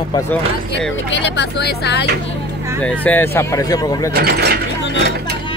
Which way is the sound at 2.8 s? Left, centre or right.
Centre.